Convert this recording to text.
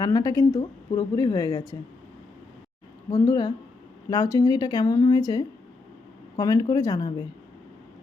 রান্নাটা কিন্তু পুরোপুরি হয়ে গেছে। বন্ধুরা, লাউ চিংড়িটা কেমন হয়েছে কমেন্ট করে জানাবে।